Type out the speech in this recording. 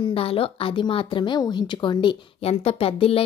ఉండాలో అది మాత్రమే ఊహించుకోండి. ఎంత పెద్ద ఇల్లు.